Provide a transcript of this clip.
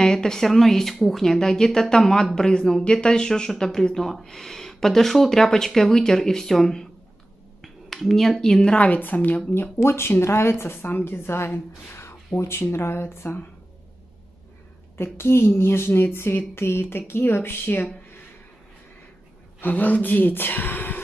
Это все равно есть кухня, да, где-то томат брызнул, где-то еще что-то брызнуло. Подошел, тряпочкой вытер и все. Мне и нравится, мне очень нравится сам дизайн. Очень нравится. Такие нежные цветы, такие вообще... Обалдеть.